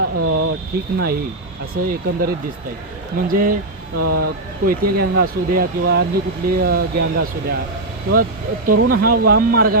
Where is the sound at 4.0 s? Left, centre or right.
Right.